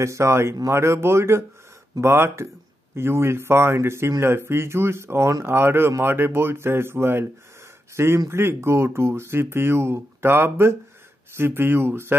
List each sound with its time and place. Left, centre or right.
0.0 s speech: right